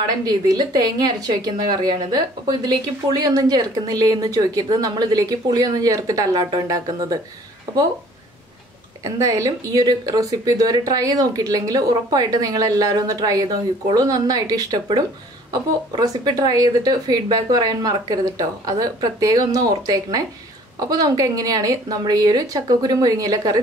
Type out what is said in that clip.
നാടൻ രീതിയിൽ തേങ്ങ അരച്ച് വയ്ക്കുന്ന കറിയാണിത്. അപ്പോൾ ഇതിലേക്ക് പുളിയൊന്നും ചേർക്കുന്നില്ലേ എന്ന് ചോദിക്കരുത്. നമ്മൾ ഇതിലേക്ക് പുളിയൊന്നും ചേർത്തിട്ടല്ല കേട്ടോ ഉണ്ടാക്കുന്നത്. അപ്പോൾ എന്തായാലും ഈ ഒരു റെസിപ്പി ഇതുവരെ ട്രൈ ചെയ്ത് നോക്കിയിട്ടില്ലെങ്കിൽ ഉറപ്പായിട്ട് നിങ്ങളെല്ലാവരും ഒന്ന് ട്രൈ ചെയ്ത് നോക്കിക്കോളൂ, നന്നായിട്ട് ഇഷ്ടപ്പെടും. അപ്പോൾ റെസിപ്പി ട്രൈ ചെയ്തിട്ട് ഫീഡ്ബാക്ക് പറയാൻ മറക്കരുത് കേട്ടോ, അത് പ്രത്യേകം ഒന്ന് ഓർത്തേക്കണേ. അപ്പോൾ നമുക്ക് എങ്ങനെയാണ് നമ്മുടെ ഈ ഒരു ചക്കക്കുരു മുരിങ്ങയില കറി